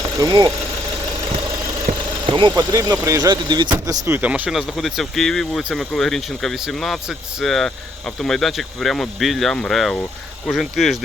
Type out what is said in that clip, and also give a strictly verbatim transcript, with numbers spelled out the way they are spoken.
Тому, кому потрібно, приїжджайте, дивіться, тестуйте. Машина знаходиться в Києві, вулиця Миколи Грінченка, вісімнадцять. Це автомайданчик прямо біля МРЕО. Кожен тиждень.